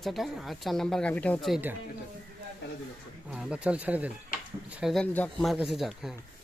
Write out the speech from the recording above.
বাচ্চাটা। আর 4 নাম্বার গাভীটা হচ্ছে এইটা। হ্যাঁ, বাচ্চা ছেড়ে দেন, ছেড়ে দেন, যাক মার কাছে যাক। হ্যাঁ।